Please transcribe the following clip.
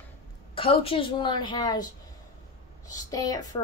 Coaches one has Stanford.